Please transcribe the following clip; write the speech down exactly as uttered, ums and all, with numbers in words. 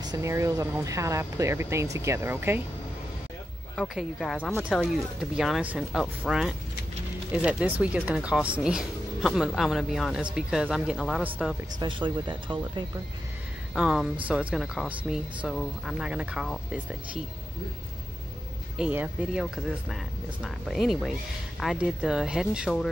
Scenarios on how to put everything together, okay? Okay, you guys, I'm gonna tell you, to be honest and up front, is that this week is gonna cost me. I'm gonna, I'm gonna be honest, because I'm getting a lot of stuff, especially with that toilet paper. Um, so it's gonna cost me. So I'm not gonna call this a cheap A F video, 'cause it's not. It's not. But anyway, I did the Head and Shoulders.